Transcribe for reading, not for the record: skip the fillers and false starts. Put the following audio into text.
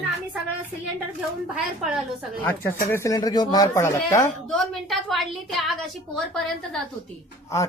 आम्ही सगळं सिलेंडर घेऊन बाहेर पळालो सगळे. अच्छा, सगळे सिलेंडर घेऊन बाहेर पळालात का? 2 मिनिटात वाढली ती आग, अशी वरपर्यंत जात होती.